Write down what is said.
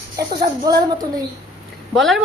এত স্বাদ বলার মতো নেই। বলার।